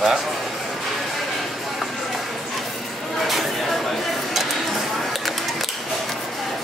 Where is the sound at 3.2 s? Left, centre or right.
Centre.